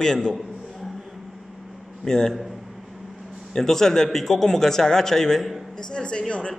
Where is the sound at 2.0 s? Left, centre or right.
Centre.